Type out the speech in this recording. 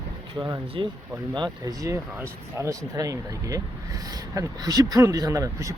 교환한 지 얼마 되지 않으신 차량입니다. 이게 한 90% 이상 나면 90.